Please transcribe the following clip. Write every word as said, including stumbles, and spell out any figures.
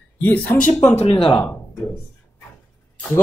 이 삼십 번 틀린 사람. 그거.